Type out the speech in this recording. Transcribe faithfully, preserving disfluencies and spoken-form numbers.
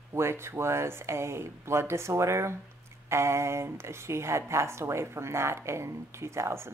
which was a blood disorder, and she had passed away from that in two thousand.